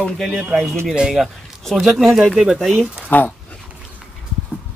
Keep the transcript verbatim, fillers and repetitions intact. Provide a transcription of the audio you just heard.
उनके लिए प्राइस में भी रहेगा। सोजत में है जाहिद भाई, बताइए। हाँ।